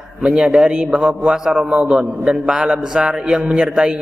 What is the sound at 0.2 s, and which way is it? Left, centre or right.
A man's voice, centre.